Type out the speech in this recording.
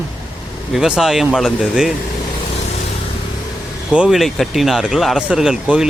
விவசாயம் வளர்ந்தது. கோவிலை கட்டினார்கள். அரசர்கள் கோவிலை.